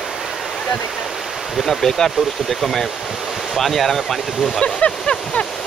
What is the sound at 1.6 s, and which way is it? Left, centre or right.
Speech, centre.